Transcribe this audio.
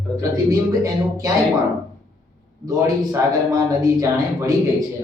પ્રતિબિંબ એનું ક્યાંય પણ. દોડી સાગરમાં નદી જાણે ભળી ગઈ છે.